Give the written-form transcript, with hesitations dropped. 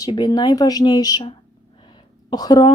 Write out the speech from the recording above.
Ciebie najważniejsza. Ochrona.